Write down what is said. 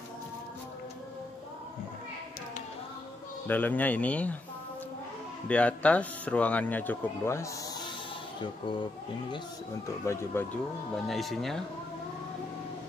Dalamnya ini di atas ruangannya cukup luas, cukup ini guys, untuk baju-baju banyak isinya.